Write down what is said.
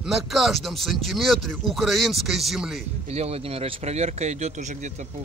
На каждом сантиметре украинской земли. Илья Владимирович, проверка идет уже где-то.